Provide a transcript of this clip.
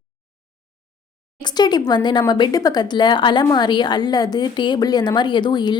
Next tip வந்து நம்ம bed பக்கத்தில் அலமாரி அல்லது டேபிள் இந்த மாதிரி எதுவும்.